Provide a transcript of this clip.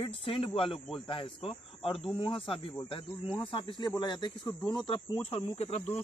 Sand बुआ लोग बोलता है इसको, और दुमुहा सांप भी बोलता है। दुमुहा सांप इसलिए बोला जाता है कि इसको दोनों तरफ पूंछ और मुंह के तरफ दोनों।